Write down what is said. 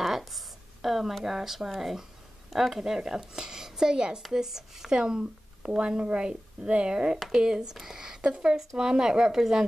That's, oh my gosh, why? Okay, there we go. So yes, this film one right there is the first one that represents.